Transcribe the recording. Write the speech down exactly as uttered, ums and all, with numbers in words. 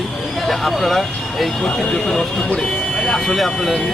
যে আপনারা এই ঐতিহ্যকে নষ্ট করে আসলে আপনারা।